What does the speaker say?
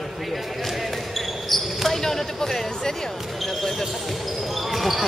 Ay, no, no te puedo creer, ¿en serio? No puede ser.